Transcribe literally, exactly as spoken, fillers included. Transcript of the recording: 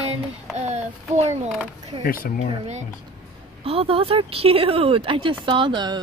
And a formal Here's some more. Kermit. Oh, those are cute. I just saw those.